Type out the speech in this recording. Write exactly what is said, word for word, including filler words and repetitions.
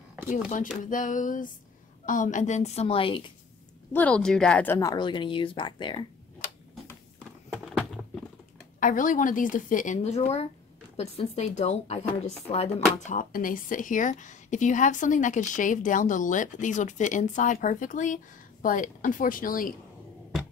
We have a bunch of those. Um, and then some like little doodads I'm not really gonna use back there. I really wanted these to fit in the drawer, but since they don't, I kinda just slide them on top and they sit here. If you have something that could shave down the lip, these would fit inside perfectly, but unfortunately,